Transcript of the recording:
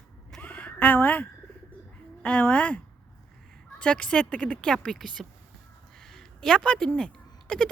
Ama. Ama. Çok güzel tıkıdık yapıyor kızım. Yap hadi ne? Tıkıdık.